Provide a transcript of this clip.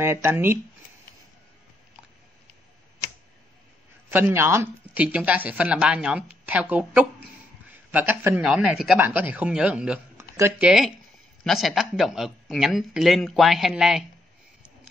Bumetanide. Phân nhóm thì chúng ta sẽ phân là ba nhóm theo cấu trúc. Và cách phân nhóm này thì các bạn có thể không nhớ cũng được. Cơ chế nó sẽ tác động ở nhánh lên quai Henle.